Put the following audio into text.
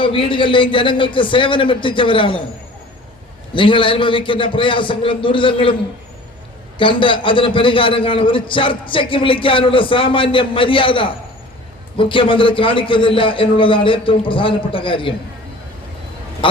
വീടുകളിലെയും ജനങ്ങൾക്ക് സേവനം എത്തിച്ചവരാണ്. നിങ്ങൾ അനുഭവിക്കുന്ന പ്രയാസങ്ങളും ദുരിതങ്ങളും കണ്ട് അതിന് പരിഹാരം കാണാൻ ഒരു ചർച്ചയ്ക്ക് വിളിക്കാനുള്ള സാമാന്യ മര്യാദ മുഖ്യമന്ത്രി കാണിക്കുന്നില്ല എന്നുള്ളതാണ് ഏറ്റവും പ്രധാനപ്പെട്ട കാര്യം.